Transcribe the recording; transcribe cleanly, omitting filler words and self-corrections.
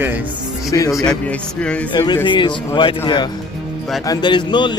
Yes, even though we have been experiencing everything is white here, but and there is no.